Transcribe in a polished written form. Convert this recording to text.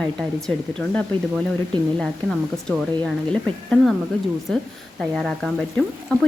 ആയിട്ട് അരിച്ചെടുത്തിട്ടുണ്ട്. അപ്പോൾ ഇതുപോലെ ഒരു ടിന്നിലാക്കി നമുക്ക് സ്റ്റോർ ചെയ്യുകയാണെങ്കിൽ പെട്ടെന്ന് നമുക്ക് ജ്യൂസ് തയ്യാറാക്കാൻ പറ്റും. അപ്പോൾ